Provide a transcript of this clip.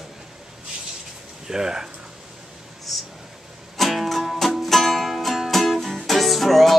Yeah. This is for all.